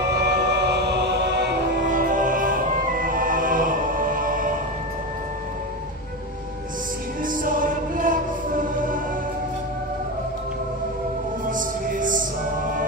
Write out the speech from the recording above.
Miskien is daar 'n plek vir ons twee saam.